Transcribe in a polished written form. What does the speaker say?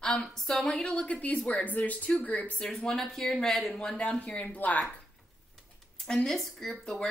So I want you to look at these words. There's two groups. There's one up here in red and one down here in black. In this group, the word